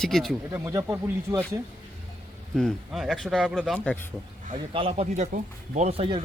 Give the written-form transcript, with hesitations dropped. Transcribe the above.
কিছু। এটা মুজাফফরপুর লিচু আছে। হ্যাঁ, 100 টাকা করে দাম। 100। আর যে কালাপাতি দেখো, বড় সাইজের।